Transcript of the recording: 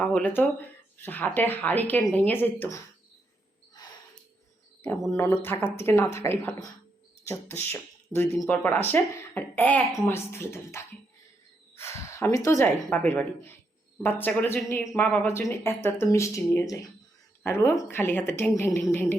তাহলে তো হাটে হারিকেন ভেঙে যেত। এমন ননদ থাকার থেকে না থাকাই ভালো। যত সব 2 দিন পর পর আসে আর এক মাস ধরে ধরে থাকে। আমি তো যাই বাপের বাড়ি বাচ্চা করে জন্য, মা বাবার জন্য এত এত মিষ্টি নিয়ে যাই, আর ও খালি হাতে ঢ্যাং ঢ্যাং ঢ্যাং ঢ্যাং ঢ্যাং।